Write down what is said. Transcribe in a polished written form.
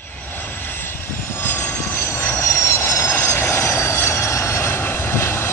(no speech)